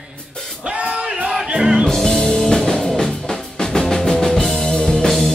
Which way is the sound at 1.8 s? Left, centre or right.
Centre.